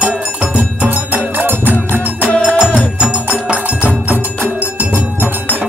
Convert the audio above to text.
(no speech)